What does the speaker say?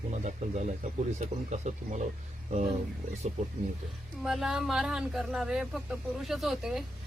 गुन्हा दाखल झालाय का? पोलिसाकडून कसं तुम्हाला सपोर्ट मिळतो? मला मारहाण करणारे फक्त पुरुषच होते.